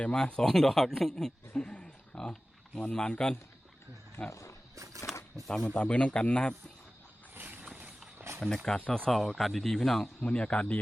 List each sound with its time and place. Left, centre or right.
0.0 s speech: left
1.6 s a sound: left
2.1 s pig: centre
2.9 s speech: centre
4.3 s speech: left
5.5 s speech: centre
5.7 s a man's voice: left
7.3 s a sound: right
7.6 s a sound: right
8.4 s speech: centre
10.2 s a man's voice: left